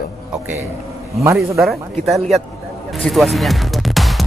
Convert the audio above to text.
Oke, mari saudara kita lihat situasinya.